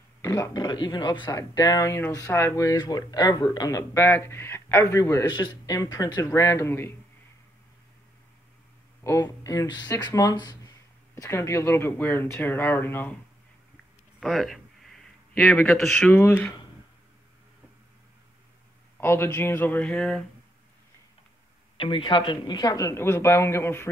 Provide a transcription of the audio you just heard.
Even upside down, you know, sideways, whatever, on the back, everywhere. It's just imprinted randomly. Oh, in 6 months, it's going to be a little bit weird and tear. I already know. But, yeah, we got the shoes. All the jeans over here. And we copped it. It was a buy one, get one free.